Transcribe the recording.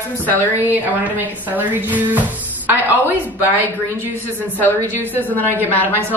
Some celery. I wanted to make a celery juice. I always buy green juices and celery juices and then I get mad at myself.